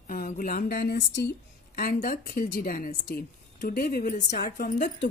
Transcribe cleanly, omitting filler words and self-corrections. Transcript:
Ghulam dynasty and the Khilji dynasty. Today we will start from the